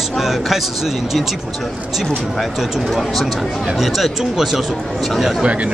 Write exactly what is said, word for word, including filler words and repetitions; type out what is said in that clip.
呃，开始是引进吉普车，吉普品牌在中国生产，也在中国销售，强调。